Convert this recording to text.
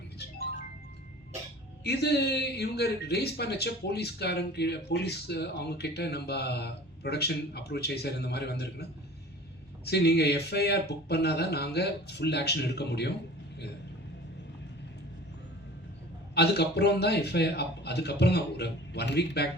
இருந்துச்சு. இது இவங்க ரேஸ் பண்ணச்ச போலீஸ்காரங்க, போலீஸ் அவங்க கிட்ட நம்ம ப்ரொடக்ஷன் அப்ரோச் ஆகி, சார் இந்த மாதிரி வந்திருக்குன்னா, சரி நீங்கள் எஃப்ஐஆர் புக் பண்ணாதான் நாங்கள் ஃபுல் ஆக்ஷன் எடுக்க முடியும். அதுக்கப்புறம் தான் எஃப்ஐஆர், அதுக்கப்புறம் தான் ஒரு one week back.